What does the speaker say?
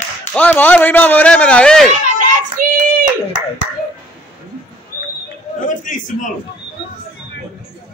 Ajmo, ajmo, imamo vremena, ej! Ajmo, dečki! Evo, otkrij se malo.